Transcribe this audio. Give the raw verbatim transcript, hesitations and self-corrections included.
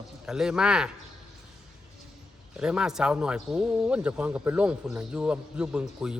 ก็เลยมา เลยมาสาวหน่อยพูนเจ้าของก็ไปลงพุ่นน่ะอยู่อยู่บึงกุย